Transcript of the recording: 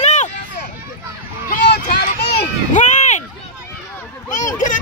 Look. Come on, Tyler, move. Run. Move, get it.